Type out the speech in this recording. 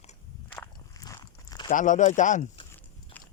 จานรอด้วยจาน